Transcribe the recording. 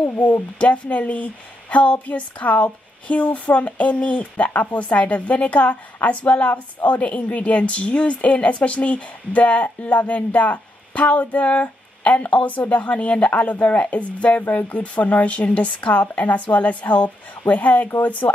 Will definitely help your scalp heal from any the apple cider vinegar, as well as all the ingredients used in, especially the lavender powder and also the honey and the aloe vera is very, very good for nourishing the scalp and as well as help with hair growth. So